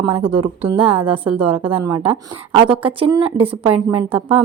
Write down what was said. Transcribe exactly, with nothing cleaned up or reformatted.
మనకు దొరుకుతుందా? అది అసలు దొరకదనమాట. అదొక చిన్న డిసప్పాయింట్మెంట్ తప్ప.